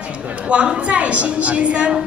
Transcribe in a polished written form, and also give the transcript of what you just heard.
王在兴先生。